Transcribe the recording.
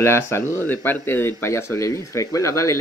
Hola, saludos de parte del payaso Levin. Recuerda darle